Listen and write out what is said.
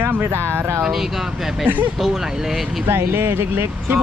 เวลาเรา อันนี้ก็เป็นตู้ไหลเล่ที่ ไหลเล่เล็กๆที่